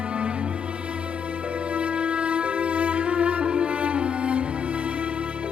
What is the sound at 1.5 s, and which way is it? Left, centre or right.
Music, right.